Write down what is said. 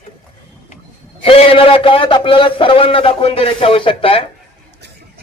हे येणाऱ्या काळात आपल्याला सर्वांना दाखवून देण्याची आवश्यकता आहे.